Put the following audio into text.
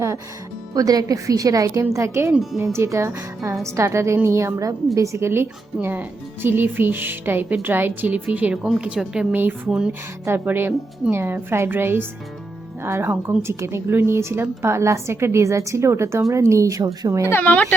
ওদের একটা ফিশের আইটেম থাকে, যেটা স্টার্টারে নিয়ে আমরা basically chilli fish টাইপের, dried chilli fish এরকম কিছু একটা, মেইফুন, তারপরে ফ্রাইড রাইস আর Hong Kong chicken, এগুলো নিয়েছিলাম। লাস্টে একটা ডেজার্ট ছিল, ওটা তো আমরা নিই সবসময়।